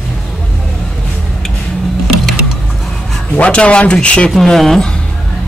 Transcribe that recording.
What I want to check more.